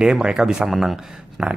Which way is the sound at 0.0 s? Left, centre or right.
Centre.